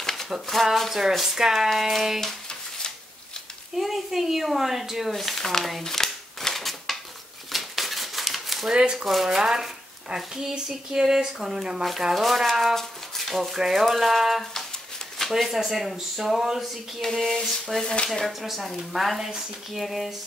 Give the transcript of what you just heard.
Put clouds or a sky. Anything you want to do is fine. Puedes colorar aquí si quieres con una marcadora o crayola. Puedes hacer un sol si quieres. Puedes hacer otros animales si quieres.